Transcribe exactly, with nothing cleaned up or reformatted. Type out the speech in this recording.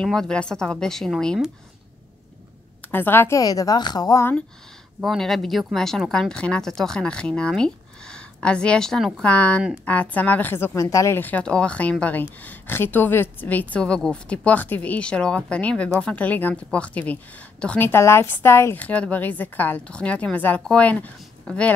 ללמוד ולעשות הרבה שינויים. אז רק דבר אחרון, בואו נראה בדיוק מה יש לנו כאן מבחינת התוכן החינמי. אז יש לנו כאן העצמה וחיזוק מנטלי לחיות אורח חיים בריא, חיטוב ועיצוב הגוף, טיפוח טבעי של עור הפנים ובאופן כללי גם טיפוח טבעי, תוכנית הלייפסטייל, לחיות בריא זה קל, תוכניות עם מזל כהן.